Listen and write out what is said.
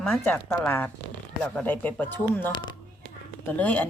มาจากตลาดแล้วก็ได้ไปประชุมเนาะ ก็เลยอัน